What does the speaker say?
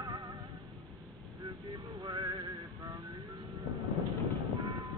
To keep away from you.